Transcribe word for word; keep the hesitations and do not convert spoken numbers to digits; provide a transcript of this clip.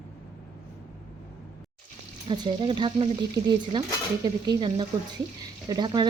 আচ্ছা, এটাকে ঢাকনাতে ঢেকে দিয়েছিলাম, ঢেকে ঢেকেই রান্না করছি। তো ঢাকনাটা।